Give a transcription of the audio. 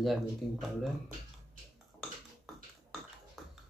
Baking powder.